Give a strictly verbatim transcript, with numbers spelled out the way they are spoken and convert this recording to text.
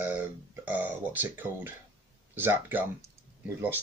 Uh, what's it called? Zap Gum. We've lost.